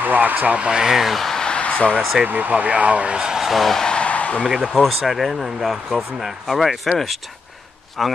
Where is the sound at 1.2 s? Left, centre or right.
Centre.